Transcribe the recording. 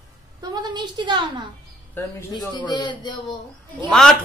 তোমরা তো মিষ্টি দাও না। মিষ্টি দিয়ে দেবো। মা।